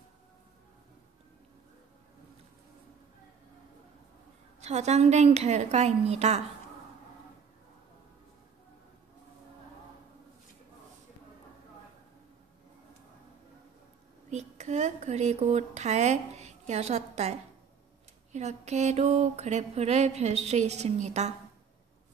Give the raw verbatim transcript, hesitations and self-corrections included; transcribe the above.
저장된 결과입니다. Week 그리고 달, 여섯 달 이렇게도 그래프를 볼 수 있습니다.